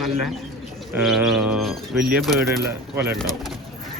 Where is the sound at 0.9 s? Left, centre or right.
Centre.